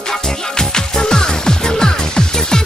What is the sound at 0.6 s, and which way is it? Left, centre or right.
Music, left.